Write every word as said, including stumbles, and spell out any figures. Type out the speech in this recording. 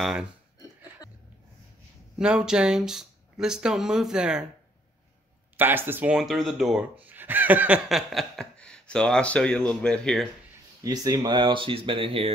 No, James, let's don't move there. Fastest one through the door. So I'll show you a little bit here. You see Mel, she's been in here.